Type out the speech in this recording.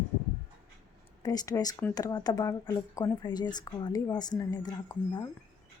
Paste వేసుకున్న తర్వాత బాగా కలుపుకొని ఫ్రై చేసుకోవాలి, వాసన అనేది రాకుండా.